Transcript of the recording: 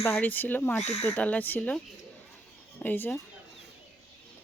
বাড়ি ছিল, মাটির দোতলা ছিল, এই যে।